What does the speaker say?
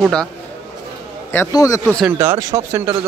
ওটা এত এত সেন্টার, সব সেন্টারে।